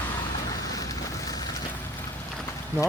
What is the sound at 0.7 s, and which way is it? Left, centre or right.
Vehicle, left.